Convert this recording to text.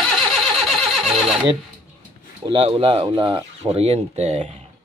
Wala gid. Wala, wala, wala kuryente.